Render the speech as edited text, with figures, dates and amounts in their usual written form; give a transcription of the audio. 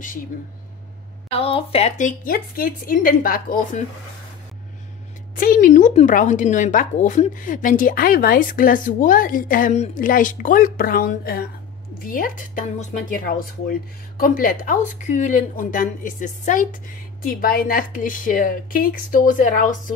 Schieben. Oh, fertig. Jetzt geht's in den Backofen. 10 Minuten brauchen die nur im Backofen. Wenn die Eiweißglasur leicht goldbraun wird, dann muss man die rausholen. Komplett auskühlen und dann ist es Zeit, die weihnachtliche Keksdose rauszuholen.